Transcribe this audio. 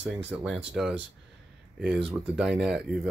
Things that Lance does is with the dinette, you've